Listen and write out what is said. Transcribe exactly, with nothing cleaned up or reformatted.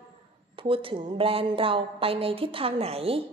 พูดถึงแบรนด์เราไปในทิศทางไหน